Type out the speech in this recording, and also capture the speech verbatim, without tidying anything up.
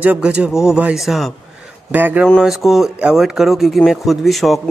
गजब गजब, ओ भाई साहब। बैकग्राउंड नॉइस को अवॉइड करो क्योंकि मैं खुद भी शौक।